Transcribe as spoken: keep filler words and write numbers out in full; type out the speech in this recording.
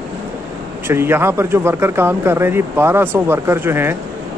अच्छा जी, यहाँ पर जो वर्कर काम कर रहे हैं जी, बारह सौ वर्कर जो हैं।